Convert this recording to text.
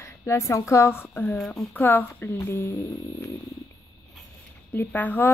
Là, c'est encore les paroles.